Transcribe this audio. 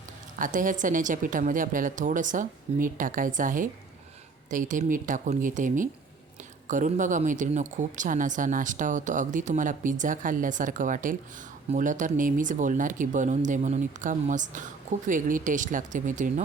आता ह्या चण्याच्या पिठामध्ये आपल्याला थोडंसं मीठ टाकायचं आहे. तर इथे मीठ टाकून घेते मी. करून बघा मैत्रिणींनो, खूप छान असा नाश्ता होतो. अगदी तुम्हाला पिझ्झा खाल्ल्यासारखं वाटेल. मुलं तर नेहमीच बोलणार की बनवून दे म्हणून, इतका मस्त खूप वेगळी टेस्ट लागते मैत्रिणींनो.